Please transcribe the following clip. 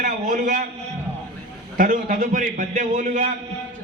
ఓలుగా, తదుపరి బద్దె ఓలుగా,